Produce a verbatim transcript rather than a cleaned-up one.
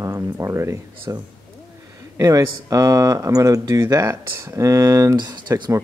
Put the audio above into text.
Um, already. So anyways, uh, I'm gonna do that and take some more.